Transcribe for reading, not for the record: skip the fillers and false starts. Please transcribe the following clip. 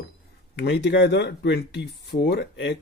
मग इथे काय येतं? 24 x.